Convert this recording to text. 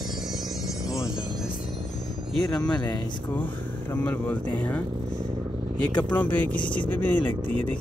बहुत ज़बरदस्त। ये रमल है, इसको रमल बोलते हैं। हाँ, ये कपड़ों पे किसी चीज़ पे भी नहीं लगती। ये।